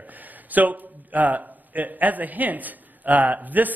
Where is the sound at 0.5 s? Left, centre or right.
Right.